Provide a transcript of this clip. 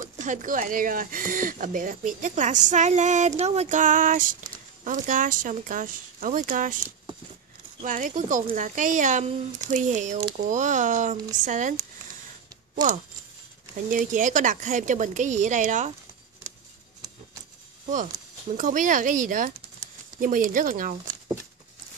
Hình của bạn này rồi. Và đặc biệt nhất là Silent. Oh my gosh, oh my gosh, oh my gosh, oh my gosh. Và cái cuối cùng là cái huy hiệu của Silent. Wow, hình như chị ấy có đặt thêm cho mình cái gì ở đây đó. Wow, mình không biết là cái gì nữa, nhưng mà nhìn rất là ngầu.